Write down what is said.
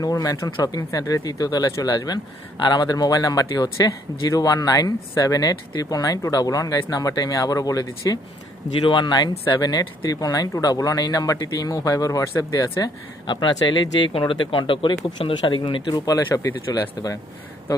নূর mansion shopping সেন্টারের তৃতীয় তলায় চলে আসবেন। আর আমাদের মোবাইল নাম্বারটি হচ্ছে 01978999211। গাইস, নাম্বারটা আমি আবারও বলে দিচ্ছি, 01978999211। এই নাম্বারটিতে ইমো, ভাইবার, হোয়াটসঅ্যাপ দেওয়া আছে। আপনারা চাইলে যে কোনোটাতে কন্ট্যাক্ট করে খুব সুন্দর শাড়িগুলো নিতে রূপালয় শপটিতে চলে আসতে পারেন। তো।